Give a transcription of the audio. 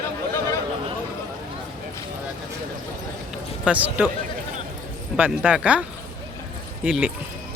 First ಬಂದಾಗ ಇಲ್ಲಿ.